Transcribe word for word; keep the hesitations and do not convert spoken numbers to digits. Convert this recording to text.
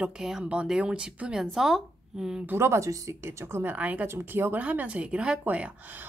이렇게 한번 내용을 짚으면서 음, 물어봐 줄 수 있겠죠. 그러면 아이가 좀 기억을 하면서 얘기를 할 거예요.